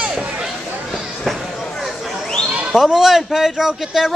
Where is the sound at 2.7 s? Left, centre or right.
Centre.